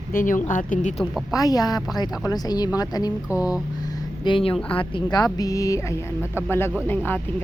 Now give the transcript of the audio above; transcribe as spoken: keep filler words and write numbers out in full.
Then yung ating ditong papaya, pakita ko lang sa inyo yung mga tanim ko. Then yung ating gabi, ayan, matabalago na yung ating.